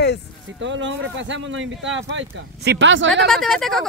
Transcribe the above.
Si todos los hombres pasamos, nos invitaba a Faica. Si paso yo. Vete, vete, vete, Coco.